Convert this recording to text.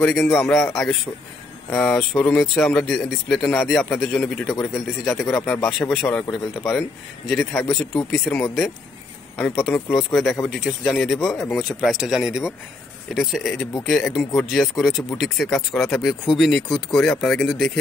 করে কিন্তু আমরা আগে শোরুমে হচ্ছে আমরা ডিসপ্লেটা না দিয়ে আপনাদের জন্য ভিডিওটা করে ফেলতেছি, যাতে করে আপনার বাসায় বসে অর্ডার করে ফেলতে পারেন। যেটি থাকবে হচ্ছে 2 পিসের মধ্যে। আমি প্রথমে ক্লোজ করে দেখাবো, ডিটেলস জানিয়ে দেবো এবং হচ্ছে প্রাইসটা জানিয়ে দেবো। এটা হচ্ছে এই যে বুকে একদম গর্জিয়াস করে হচ্ছে বুটিক্সের কাজ করা থাকবে, খুবই নিখুঁত করে। আপনারা কিন্তু দেখে।